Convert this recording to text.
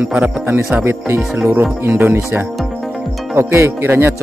Para petani sawit di seluruh Indonesia. Oke, kiranya.